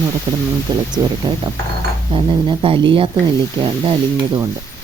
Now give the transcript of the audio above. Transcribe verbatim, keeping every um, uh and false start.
ഇവിടെ കിടന്നൊന്ന് തിളച്ച് വരട്ടെ കേട്ടോ. കാരണം ഇതിനകത്ത് അലിയാത്ത നെല്ലിക്കയുണ്ട്, അലിഞ്ഞതുമുണ്ട്.